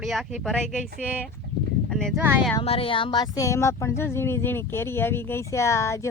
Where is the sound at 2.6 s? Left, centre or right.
Left.